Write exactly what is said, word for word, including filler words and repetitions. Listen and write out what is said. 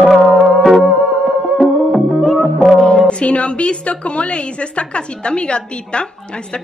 Si no han visto cómo le hice esta casita a mi gatita, a esta